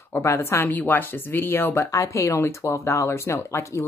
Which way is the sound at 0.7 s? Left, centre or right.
Left.